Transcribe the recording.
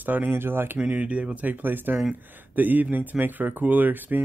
Starting in July, Community Day will take place during the evening to make for a cooler experience.